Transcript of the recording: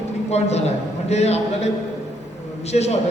Point झाला आहे. म्हणजे आपल्याला एक विशेष वाटत.